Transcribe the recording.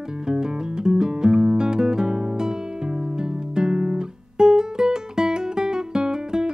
(no speech)